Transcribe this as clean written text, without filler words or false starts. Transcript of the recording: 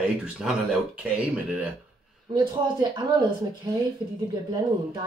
Bagedysten, han har lavet kage med det der. Men jeg tror også, det er anderledes med kage, fordi det bliver blandet i en dej.